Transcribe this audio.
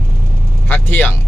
พักเที่ยง